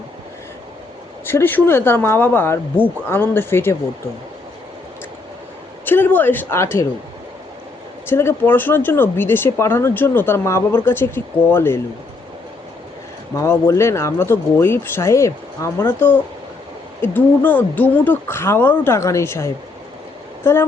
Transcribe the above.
সেটি শুনে তার মা বাবার বুক আনন্দে ফেটে পড়তো। ছেলের বয়স 18। ছেলেকে পড়াশোনার জন্য বিদেশে পাঠানোর জন্য তার মা বাবার কাছে একটি কল এলো। মা বাবা বললেন, আমরা তো গরিব সাহেব, আমরা তো দুমুঠো খাওয়ারও টাকা নেই সাহেব, তাহলে।